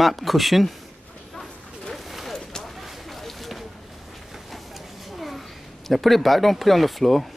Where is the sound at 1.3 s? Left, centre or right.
Centre.